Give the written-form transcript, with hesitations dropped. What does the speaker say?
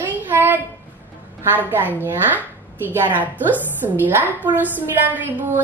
Head. Harganya 399.990.